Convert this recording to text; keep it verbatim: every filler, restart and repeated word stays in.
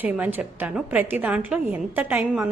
చేయమని చెప్తాను. ప్రతి దాంట్లో ఎంత టైం మనం.